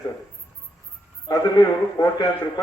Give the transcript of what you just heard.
ಅದರಲ್ಲಿ ಇವರು ಕೋಟ್ಯಾಂತರ ರೂಪಾಯಿ.